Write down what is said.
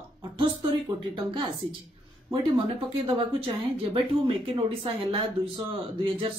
78 କୋଟି ଟଙ୍କା ଆସିଛି। ମୁଁ ଏଠି ମନେ ପକେଇ ଦେବାକୁ ଚାହେଁ, ଯେବେଠୁ ମେକ୍ ଇନ୍ ଓଡ଼ିଶା ହେଲା 2000।